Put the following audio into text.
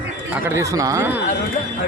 అక్కడ తీసుకున్నా.